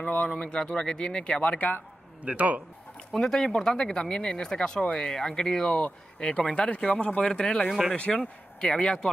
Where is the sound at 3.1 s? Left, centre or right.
Centre.